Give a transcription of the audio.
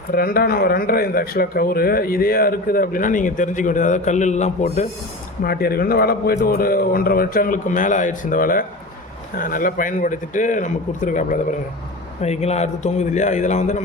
ரெண்டரை இந்த ஆக்சுவலாக கவுரு இதே இருக்குது அப்படின்னா நீங்கள் தெரிஞ்சுக்க வேண்டியது. அதாவது கல்லுலாம் போட்டு மாட்டி அரைக்கணும். இந்த வலை போயிட்டு ஒரு 1.5 வருஷங்களுக்கு மேலே ஆயிடுச்சு. இந்த வலை நல்லா பயன்படுத்திட்டு நம்ம கொடுத்துருக்காப்புல. அதை பாருங்கள், இங்கெல்லாம் அடுத்து தொங்குது இல்லையா, இதெல்லாம் வந்து நம்ம.